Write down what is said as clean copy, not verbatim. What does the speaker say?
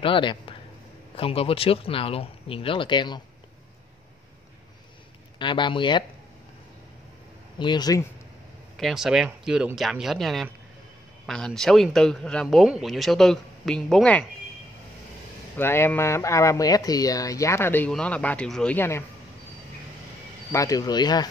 Rất là đẹp, không có vết xước nào luôn, nhìn rất là keng luôn. A30s nguyên zin, keng xà beng, chưa đụng chạm gì hết nha anh em. Màn hình 6 inch 4, RAM 4, bộ nhớ 64, pin 4000. Và em A30s thì giá ra đi của nó là 3,5 triệu nha anh em. 3,5 triệu ha.